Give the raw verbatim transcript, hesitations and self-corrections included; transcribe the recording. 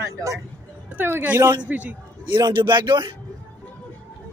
Front door. I thought we got You don't- P G. You don't do back door?